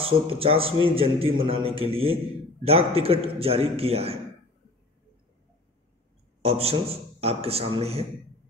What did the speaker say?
750वीं जयंती मनाने के लिए डाक टिकट जारी किया है? ऑप्शंस आपके सामने हैं।